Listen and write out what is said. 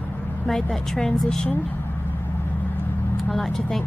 Made that transition. I'd like to thank